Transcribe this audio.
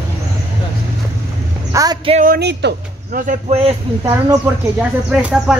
Ah, qué bonito. No se puede despintar uno porque ya se presta para